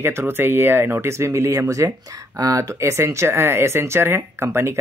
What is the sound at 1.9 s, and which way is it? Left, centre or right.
Speech, right.